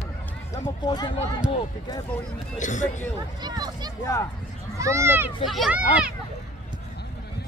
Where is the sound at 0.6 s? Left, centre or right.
Centre.